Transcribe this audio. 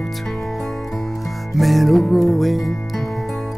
Men are rowing.